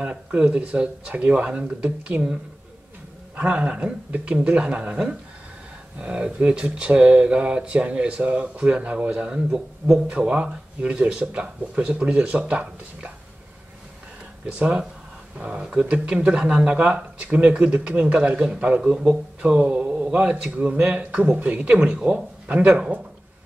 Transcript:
끌어들여서 자기화하는 그 느낌 하나하나는, 느낌들 하나하나는 그 주체가 지향해서 구현하고자 하는 목표와 유리될 수 없다. 목표에서 분리될 수 없다. 그런 뜻입니다. 그래서 그 느낌들 하나하나가 지금의 그 느낌인 까닭은 바로 그 목표가 지금의 그 목표이기 때문이고, 반대로.